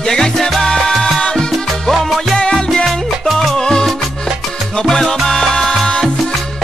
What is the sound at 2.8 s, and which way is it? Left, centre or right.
Salsa music, centre.